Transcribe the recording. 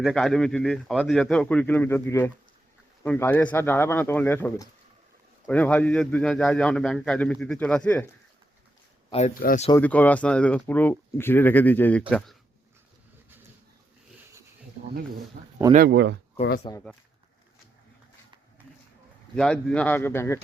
এটা কাজে মিটিলি আবার তো যেতে হবে 20 কিলোমিটার দূরে, তখন গাড়ি এসে আর দাঁড়াবে না, তখন লেট হবে। ওই জন্য ভাবছি যে দুজনে যাই, যে আমরা ব্যাংকে কাজে মিটিতে চলে আসি। আর এটা সৌদি কবরস্থান পুরো ঘিরে রেখে দিয়েছে এই দিকটা, অনেক বড় কবরস্থানটা। যাই দুজন আগে ব্যাংকে।